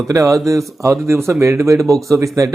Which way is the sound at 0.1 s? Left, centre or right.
Right.